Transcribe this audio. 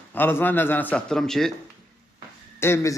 Alıcıların nəzərinə çatdırım ki, evimizin.